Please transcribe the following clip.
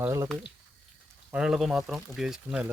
മഴയുള്ളപ്പോൾ മാത്രം ഉപയോഗിക്കുന്നതല്ല.